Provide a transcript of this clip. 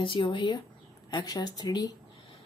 See over here, Access 3D.